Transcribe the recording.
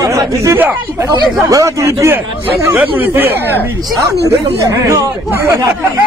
Shida. Wewe tulipie. Wewe tulipie. No.